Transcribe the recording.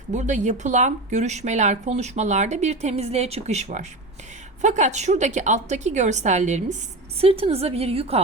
Burada yapılan görüşmeler, konuşmalarda bir temizliğe çıkış var. Fakat şuradaki alttaki görsellerimiz sırtınıza bir yük.